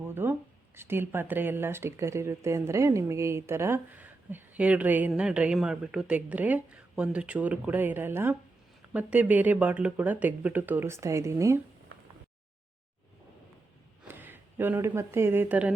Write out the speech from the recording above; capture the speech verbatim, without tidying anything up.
Steel ಪಾತ್ರೆ ಎಲ್ಲ sticker ಇರುತ್ತೆ ಅಂದರೆ ನಿಮಗೆ ಈ ಥರ ಹೇರ್ ಡ್ರೈಯನ್ನು ಡ್ರೈ ಮಾಡಿಬಿಟ್ಟು ತೆಗೆದ್ರೆ ಒಂದು ಚೂರು ಕೂಡ ಇರಲ್ಲ. ಮತ್ತು ಬೇರೆ ಬಾಟ್ಲು ಕೂಡ ತೆಗೆದ್ಬಿಟ್ಟು ತೋರಿಸ್ತಾ ಇದ್ದೀನಿ. ಇವಾಗ ನೋಡಿ, ಮತ್ತೆ ಇದೇ ಥರ.